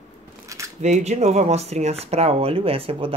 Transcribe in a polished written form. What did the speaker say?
Veio de novo amostrinhas para óleo, essa eu vou dar.